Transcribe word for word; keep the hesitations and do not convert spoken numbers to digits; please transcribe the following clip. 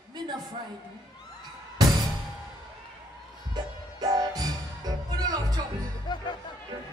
Me not frightened. I don't love trouble.